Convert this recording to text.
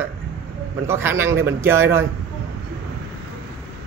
Mình có khả năng thì mình chơi thôi.